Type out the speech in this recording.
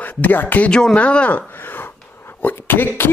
De aquello nada. ¿Qué